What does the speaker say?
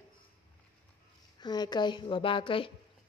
Hai cây và ba cây.